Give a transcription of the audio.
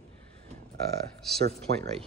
Surf point right